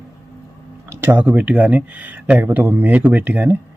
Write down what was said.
చాకు పెట్టి కానీ లేకపోతే ఒక మేకు పెట్టి కానీ.